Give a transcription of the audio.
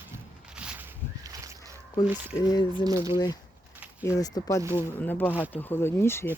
Колись зими були і листопад був набагато холодніший.